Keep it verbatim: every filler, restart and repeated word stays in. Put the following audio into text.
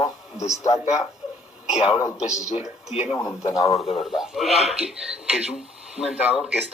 Destaca que ahora el P S G tiene un entrenador de verdad, que, que es un, un entrenador que está